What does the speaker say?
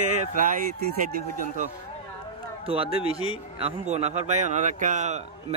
Prai 3-4 din foijjonto. Tuadde beci, ehón bonafar bái onora ekka.